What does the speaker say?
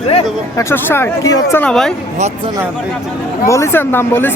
160। কি হচ্ছে না ভাই? হচ্ছে না। বলেছেন দাম বলেছেন?